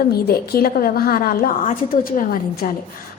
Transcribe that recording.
మీదే. కీలక వ్యవహారాల్లో ఆచితూచి వ్యవహరించాలి.